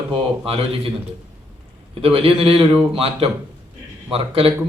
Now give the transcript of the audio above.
ഇപ്പോൾ ആലോചിക്കുന്നുണ്ട്. ഇത് വലിയ നിലയിലൊരു മാറ്റം വർക്കലക്കും.